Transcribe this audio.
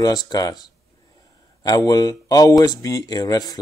Cars. I will always be a red flag.